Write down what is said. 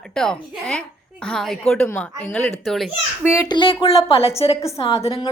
കേട്ടോ. ആ ആയിക്കോട്ടുമ്മ, നിങ്ങൾ എടുത്തോളി. വീട്ടിലേക്കുള്ള പലചരക്ക് സാധനങ്ങൾ.